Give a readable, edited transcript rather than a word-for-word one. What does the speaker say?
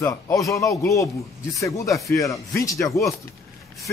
Ao jornal Globo, de segunda-feira, 20 de agosto,